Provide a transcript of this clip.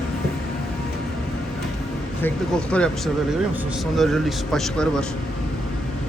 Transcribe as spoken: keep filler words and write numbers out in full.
Tekli koltuklar yapmışlar böyle, görüyor musunuz? Son derece lüks başlıkları var.